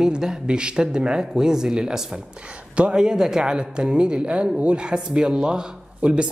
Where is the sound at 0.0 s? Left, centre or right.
Centre.